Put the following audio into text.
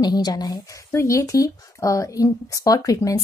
नहीं जाना है। तो ये थी इन स्पॉट ट्रीटमेंट्स।